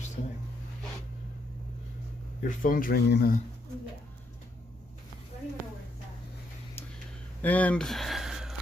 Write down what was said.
Your phone's ringing, huh? Yeah. I don't even know where it's at. And